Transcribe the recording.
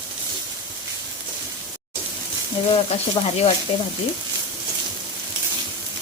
हे बघा कशी भारी वाटते भाजी.